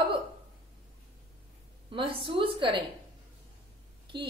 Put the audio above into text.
अब महसूस करें कि।